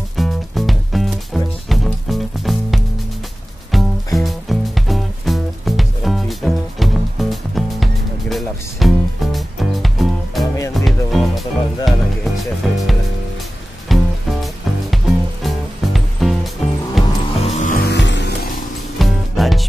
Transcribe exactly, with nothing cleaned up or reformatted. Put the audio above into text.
Fresh. Sarap dito. Nag-relax. Karamihan dito mga matatanda, nag-exercise sila. Much.